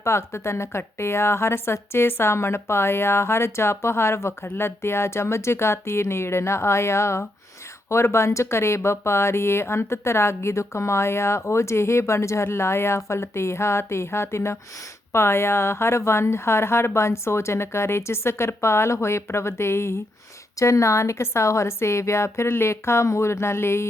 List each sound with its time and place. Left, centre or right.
0.0 s a woman's voice: left